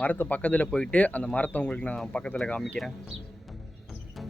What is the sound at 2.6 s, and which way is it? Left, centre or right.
Speech, centre.